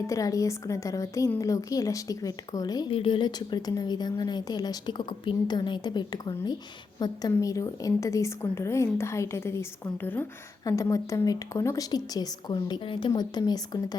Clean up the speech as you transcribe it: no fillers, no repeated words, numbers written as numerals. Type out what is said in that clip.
అయితే రెడీ చేసుకున్న తర్వాత ఇందులోకి ఎలాస్టిక్ పెట్టుకోవాలి. వీడియోలో చూపెడుతున్న విధంగానైతే ఎలాస్టిక్ ఒక పిన్తోనైతే పెట్టుకోండి. మొత్తం మీరు ఎంత తీసుకుంటారో, ఎంత హైట్ అయితే తీసుకుంటారో అంత మొత్తం పెట్టుకొని ఒక స్టిచ్ చేసుకోండి. అయితే మొత్తం వేసుకున్న.